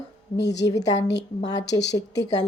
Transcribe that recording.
మీ జీవితాన్ని మార్చే శక్తి గల.